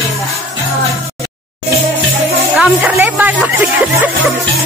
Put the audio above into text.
काम कर ले बार बार।